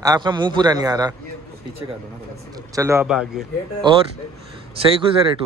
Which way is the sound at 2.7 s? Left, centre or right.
Centre.